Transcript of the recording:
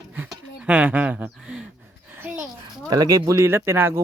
Talaga yung bulilat, tinago.